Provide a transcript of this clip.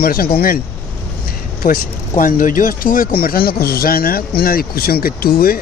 Conversan con él. Pues cuando yo estuve conversando con Susana, una discusión que tuve.